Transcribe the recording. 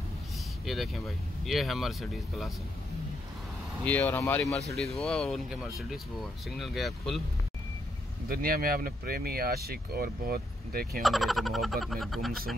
ये देखें भाई, ये है मर्सिडीज़ क्लास ये, और हमारी मर्सिडीज़ वो है और उनके मर्सिडीज़ वो है। सिग्नल गया खुल। दुनिया में आपने प्रेमी, आशिक और बहुत देखे होंगे जो मोहब्बत में गुमसुम।